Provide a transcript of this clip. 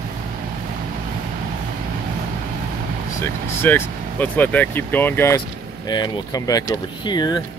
66. Let's let that keep going, guys, and we'll come back over here.